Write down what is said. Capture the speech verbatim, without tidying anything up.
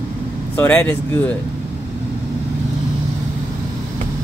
So that is good.